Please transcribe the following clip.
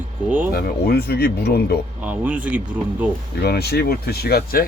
있고. 그다음에 온수기 물온도. 아, 온수기 물온도. 이거는 12V 시가잭.